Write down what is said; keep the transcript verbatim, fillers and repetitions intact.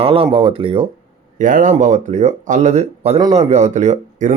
நாலாம் பாவத்திலேயோ ஏழாம் பாவத்திலேயோ அல்லது பதினொன்றாம் பாவத்திலேயோ.